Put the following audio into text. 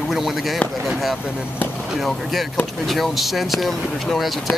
We don't win the game if that doesn't happen. And, you know, again, Coach Mingione sends him. There's no hesitation.